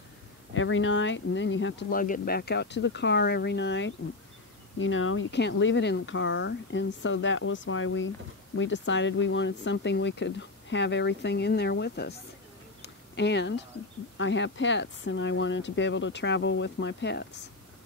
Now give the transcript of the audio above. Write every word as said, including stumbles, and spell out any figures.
every night, and then you have to lug it back out to the car every night. And, you know, you can't leave it in the car. And so that was why we, we decided we wanted something we could have everything in there with us. And I have pets, and I wanted to be able to travel with my pets.